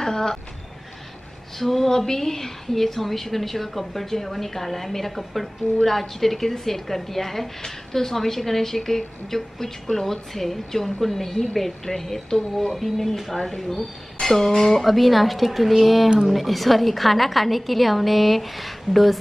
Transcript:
सो अभी ये स्वामी श्री गणेश का कपबोर्ड जो है वो निकाला है। मेरा कपबोर्ड पूरा अच्छी तरीके से सेट कर दिया है। तो स्वामी श्री गणेश के जो कुछ क्लोथ्स है जो उनको नहीं बैठ रहे तो वो अभी मैं निकाल रही हूँ। तो अभी नाश्ते के लिए हमने, सॉरी, खाना खाने के लिए हमने डोसा।